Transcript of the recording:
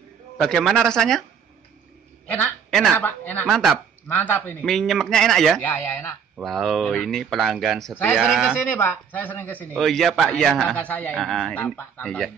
Bagaimana rasanya? Enak. Enak. Enak, Pak. Enak. Mantap. Mantap ini. Mie nyemeknya enak ya? Ya, enak. Wow, enak. Ini pelanggan setia. Saya sering ke sini, Pak. Saya sering ke sini. Oh iya, Pak, iya. Nah, ini pelanggan saya ini. Pak Tanto Iya. ini.